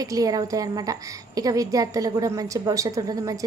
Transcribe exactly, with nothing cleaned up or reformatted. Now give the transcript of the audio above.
Clear అవుతాయి అన్నమాట. ఇక విద్యార్థులకు కూడా మంచి భవిష్యత్తు ఉంటుంది, మంచి.